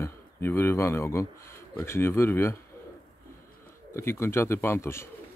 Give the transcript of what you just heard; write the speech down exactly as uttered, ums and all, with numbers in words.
Niewyrywany ogon, bo jak się nie wyrwie, taki końciaty pantosz.